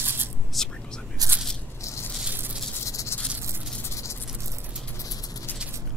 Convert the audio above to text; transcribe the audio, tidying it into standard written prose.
Sprinkles, I mean.